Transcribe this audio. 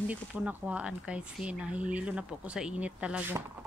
Hindi ko po nakuhaan kasi nahihilo na po ako sa init talaga.